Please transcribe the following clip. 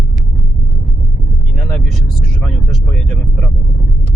I na najbliższym skrzyżowaniu też pojedziemy w prawo.